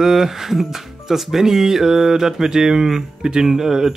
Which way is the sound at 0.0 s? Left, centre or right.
Centre.